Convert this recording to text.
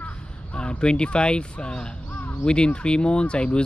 25. Within 3 months, I lose.